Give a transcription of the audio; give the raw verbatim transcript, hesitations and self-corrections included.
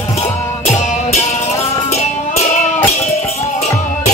Rama Rama.